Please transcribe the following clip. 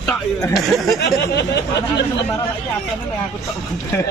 Tok ya. Anak aku sementara saiki absen ning aku tok.